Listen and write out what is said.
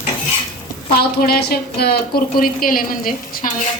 पाव थोडे असे कुरकुरीत केले म्हणजे छान लागतात.